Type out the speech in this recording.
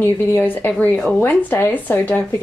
New videos every Wednesday, so don't forget.